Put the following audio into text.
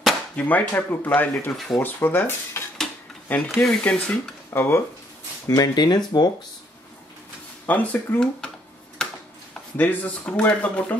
You might have to apply a little force for that. And here we can see our maintenance box. Unscrew. There is a screw at the bottom.